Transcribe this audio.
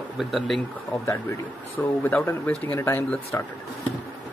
with the link of that video. So without wasting any time, let's start it.